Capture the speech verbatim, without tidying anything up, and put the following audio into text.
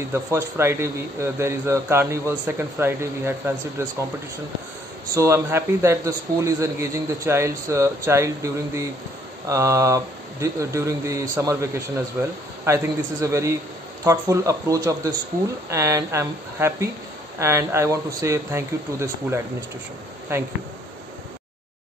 The first Friday we, uh, there is a carnival, second Friday we had fancy dress competition. So I'm happy that the school is engaging the child's uh, child during the uh, d- uh, during the summer vacation as well. I think this is a very thoughtful approach of the school, and I'm happy, and I want to say thank you to the school administration. Thank you.